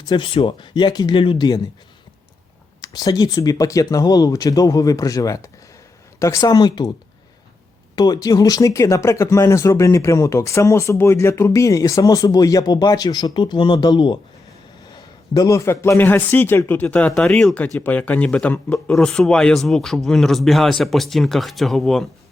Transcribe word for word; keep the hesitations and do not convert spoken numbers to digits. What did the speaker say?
Це все, як і для людини. Садіть собі пакет на голову, чи довго ви проживете. Так само і тут. То ті глушники, наприклад, в мене зроблений прямоток. Само собою для турбіни, і само собою я побачив, що тут воно дало. Дало ефект пламегаситель, тут і та тарілка, типу, яка ніби там розсуває звук, щоб він розбігався по стінках цього. во.